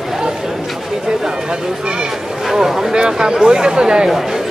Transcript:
पीछे था मैं दोस्तों में। ओ हम देखा बोल के तो जाएगा।